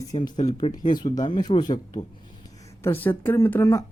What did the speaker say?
Sulphate हे सुद्धा मिसळू शकतो. तर शेतकरी मित्रांनो.